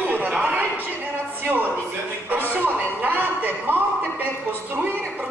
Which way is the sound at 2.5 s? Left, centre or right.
Right.